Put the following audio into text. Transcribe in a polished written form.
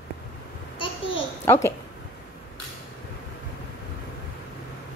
38. Okay.